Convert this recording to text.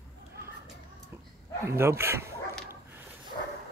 Dobro.